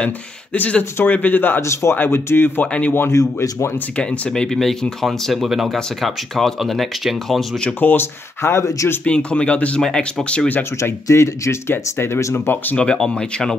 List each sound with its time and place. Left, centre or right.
0.0 s speech: centre
1.6 s speech: left
3.1 s speech: left
3.9 s speech: centre
4.3 s speech: centre
7.8 s speech: left
9.0 s speech: centre
10.8 s speech: left
12.6 s speech: centre